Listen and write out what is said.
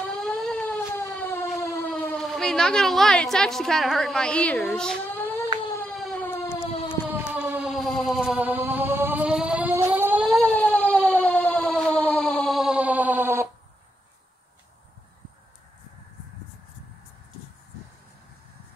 I mean, not gonna lie, it's actually kind of hurting my ears.